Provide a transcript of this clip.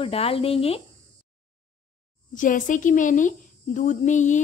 डाल देंगे। जैसे कि मैंने दूध में ये